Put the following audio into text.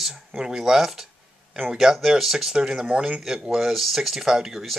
When we left, and when we got there at 6:30 in the morning, it was 65 degrees.